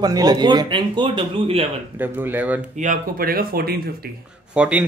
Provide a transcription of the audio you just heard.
पन्नी लगी हुई है। Enco W11। W11। ये आपको पड़ेगा 1450। 14।